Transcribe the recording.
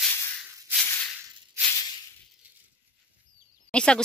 Isa.